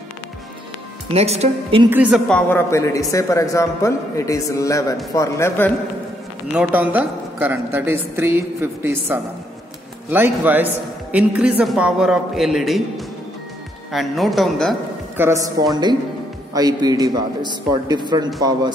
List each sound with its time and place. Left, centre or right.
1.1 s a woman's voice: right
1.9 s a man's voice: centre
6.5 s a woman's voice: centre
15.2 s a woman's voice: centre